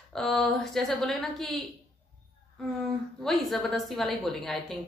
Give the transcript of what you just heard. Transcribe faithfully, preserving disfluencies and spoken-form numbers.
जैसे बोलेंगे ना कि वही ज़बरदस्ती वाला ही बोलेंगे I think.